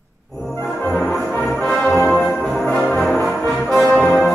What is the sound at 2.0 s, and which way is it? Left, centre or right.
Music, centre.